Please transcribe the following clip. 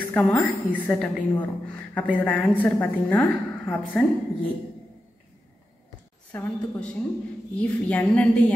Comma Z அப்படின்னு வரும். அப்போ இதோட ஆன்சர் பார்த்தீங்கன்னா option A. Seventh question, if n and